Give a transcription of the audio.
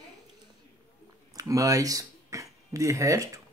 Mas, de resto,